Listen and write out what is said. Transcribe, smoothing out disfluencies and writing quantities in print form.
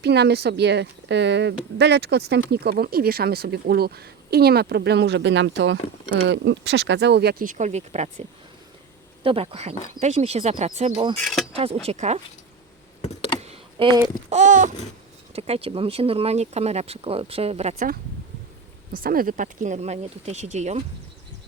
Wpinamy sobie beleczkę odstępnikową i wieszamy sobie w ulu i nie ma problemu, żeby nam to przeszkadzało w jakiejśkolwiek pracy. Dobra, kochani, weźmy się za pracę, bo czas ucieka. O! Czekajcie, bo mi się normalnie kamera przewraca. No same wypadki normalnie tutaj się dzieją.